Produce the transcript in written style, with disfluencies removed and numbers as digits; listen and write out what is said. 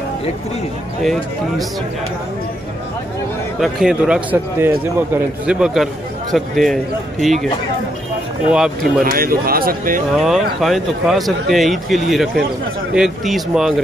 1.30। 1.30 रखें तो रख सकते हैं, ज़िबा करें तो ज़िबा कर सकते हैं, ठीक है, वो आपकी मर्जी। खाएं तो खा सकते हैं। हाँ, खाएं तो खा सकते हैं, ईद के लिए रखें तो। 1.30 मांग रहे।